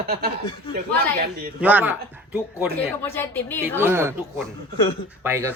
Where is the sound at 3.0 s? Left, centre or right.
Centre.